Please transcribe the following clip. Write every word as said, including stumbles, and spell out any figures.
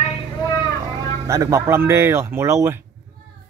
Đã được bọc năm D rồi, mùa lâu rồi.